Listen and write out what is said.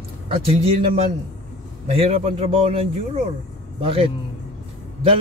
At hindi naman mahirap ang trabaho ng juror. Bakit?